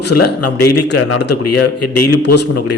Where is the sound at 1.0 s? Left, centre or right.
Left.